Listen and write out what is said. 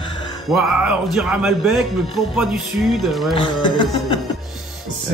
Ouah, on dirait un Malbec, mais pas du sud. Ouais, c'est bon.